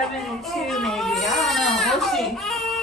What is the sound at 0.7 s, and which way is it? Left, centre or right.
Baby cry, centre.